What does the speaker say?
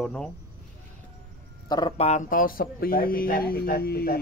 Terpantau sepi.